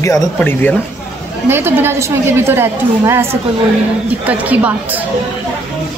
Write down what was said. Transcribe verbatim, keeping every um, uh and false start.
की आदत पड़ी हुई है ना। नहीं तो बिना चश्मे के भी तो रहती हूँ मैं, ऐसे कोई वो नहीं है दिक्कत की बात।